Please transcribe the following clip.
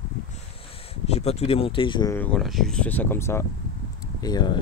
J'ai pas tout démonté, voilà, j'ai juste fait ça comme ça. Et